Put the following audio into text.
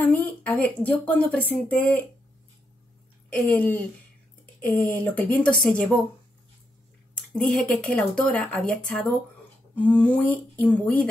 A mí, a ver, yo cuando presenté Lo que el viento se llevó, dije que es que la autora había estado muy imbuida.